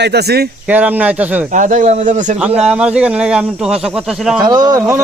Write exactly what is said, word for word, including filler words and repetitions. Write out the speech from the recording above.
আইতাছি। কেরাম না আইতাছ? আ দেখলাম যে সেন আমরা আমার যেখানে লাগে আমি একটু হসা কথা ছিলাম। কারণ।